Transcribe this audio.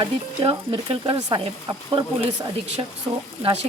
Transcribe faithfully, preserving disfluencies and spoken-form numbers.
आदित्य मिरखेलकर साहेब, upper police अधीक्षक so Nashik.